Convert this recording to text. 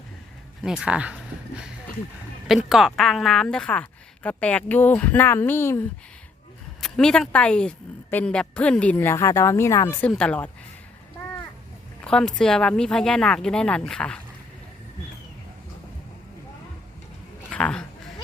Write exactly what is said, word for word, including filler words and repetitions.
นี่ค่ะ เป็นเกาะกลางน้ำด้วยค่ะก็แปลกอยู่น้ำมี มีทั้งไตเป็นแบบพื้นดินแหละค่ะ แต่ว่ามีน้ำซึมตลอด ความเชื่อว่ามีพญานาคอยู่ในนั้นค่ะ ค่ะ